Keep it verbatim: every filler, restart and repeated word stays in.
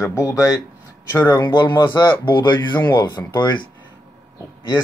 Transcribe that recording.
Bugdaý çöregiň bolmasa, bugdaý ýüzüň bolsun. То есть.